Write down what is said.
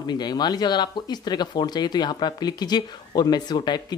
मिल जाएंगे। मान लीजिए अगर आपको इस तरह का फ़ॉन्ट चाहिए तो यहाँ पर आप क्लिक कीजिए और मैसेज को टाइप कीजिए।